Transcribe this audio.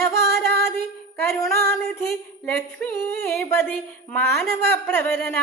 വാരാതി കരുണാനിധി ലക്ഷ്മീപതി മാനവ പ്രവരന.